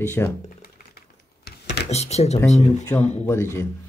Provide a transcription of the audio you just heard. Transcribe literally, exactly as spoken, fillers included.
몇이야? 십칠 점 칠. 백육 점 오가 되지.